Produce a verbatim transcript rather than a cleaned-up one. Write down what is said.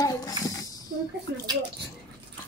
Look at my watch.